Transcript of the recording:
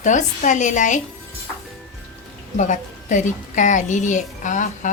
जबरदस्त आलेला आहे. बघा तरी काय आलेली आहे. आ हा.